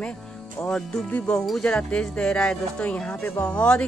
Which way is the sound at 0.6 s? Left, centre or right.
Left.